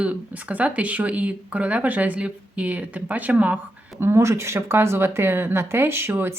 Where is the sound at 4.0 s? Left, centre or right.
Right.